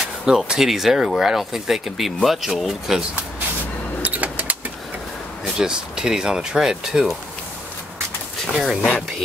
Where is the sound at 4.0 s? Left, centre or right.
Right.